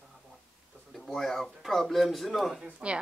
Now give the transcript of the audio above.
The boy have problems, you know. Yeah.